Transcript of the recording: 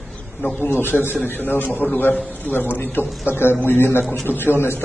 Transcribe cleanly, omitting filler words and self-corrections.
No pudo ser seleccionado el mejor lugar, lugar bonito, va a quedar muy bien la construcción. Está.